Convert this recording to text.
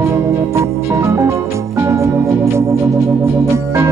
(no speech)